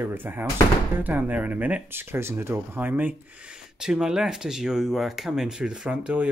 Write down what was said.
Of the house. I'll go down there in a minute, just closing the door behind me. To my left, as you come in through the front door,